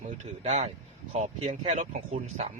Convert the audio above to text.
มือถือได้ ขอเพียงแค่รถของคุณสาม